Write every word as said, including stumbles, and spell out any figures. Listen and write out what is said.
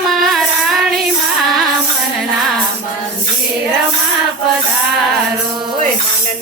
મહારાણી માં, મનના મંદિરમાં પધારો. ઓય મન.